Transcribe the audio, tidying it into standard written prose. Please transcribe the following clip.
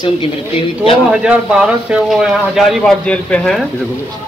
उनकी मृत्यु हुई। 2012 से वो यहाँ हजारीबाग जेल पे हैं।